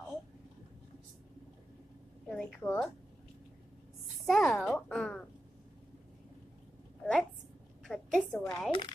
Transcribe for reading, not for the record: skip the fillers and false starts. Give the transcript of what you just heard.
Really cool. So, let's put this away.